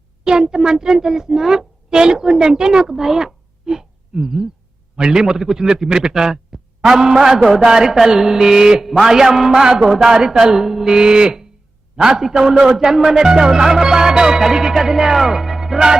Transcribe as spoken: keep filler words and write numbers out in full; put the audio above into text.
ఎంత మంత్రం తెలిసినా తేలుకుండంటే నాకు భయం. ఉమ్, మళ్ళీ మొదటికొచ్చిందే తిమ్మిరి పెట్ట. అమ్మ గోదారి తల్లి, మాయమ్మ గోదారి తల్లి, నాసికంలో జన్మనెత్తావు, రామపాదం కడిగి కదిలావు.